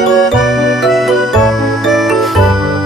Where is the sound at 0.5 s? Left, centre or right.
Centre.